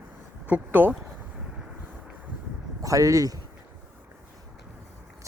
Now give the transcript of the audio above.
국도 관리.